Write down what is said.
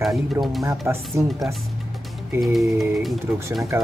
Cada libro, mapas, cintas, introducción a cada